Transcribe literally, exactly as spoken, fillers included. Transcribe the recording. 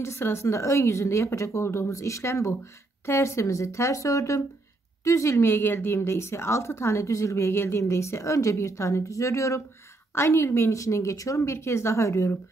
Sırasında ön yüzünde yapacak olduğumuz işlem bu. Tersimizi ters ördüm. Düz ilmeğe geldiğimde ise altı tane düz ilmeğe geldiğimde ise önce bir tane düz örüyorum. Aynı ilmeğin içinden geçiyorum. Bir kez daha örüyorum.